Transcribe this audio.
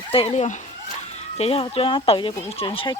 Tệ liền. Chỉ cho nó tự cho cũng chuyện sai.